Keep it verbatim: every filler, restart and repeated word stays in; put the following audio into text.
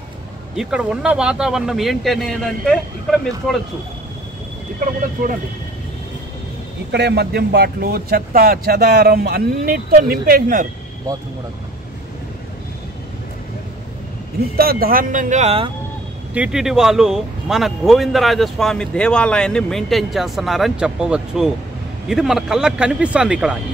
ఇక్కడ ఉన్న వాతావరణం ఏంటి అనేది అంటే ఇక్కడ మీరు చూడొచ్చు, ఇక్కడ కూడా చూడండి, ఇక్కడే మద్యం బాట్లు, చెత్త చెదారం అన్నిటితో నింపేసినారు. బాత్రూమ్ కూడా ఇంత దారుణంగా టీటీడీ వాళ్ళు మన గోవిందరాజస్వామి దేవాలయాన్ని మెయింటైన్ చేస్తున్నారని చెప్పవచ్చు. ఇది మన కళ్ళకు కనిపిస్తుంది ఇక్కడ.